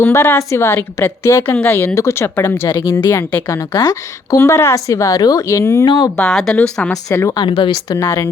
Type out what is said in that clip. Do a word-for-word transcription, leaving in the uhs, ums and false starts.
కుంభరాశి వారికి ప్రత్యేకంగా ఎందుకు చెప్పడం జరిగింది అంటే కనుక, కుంభరాశి వారు ఎన్నో బాధలు, సమస్యలు అనుభవిస్తున్నారండి.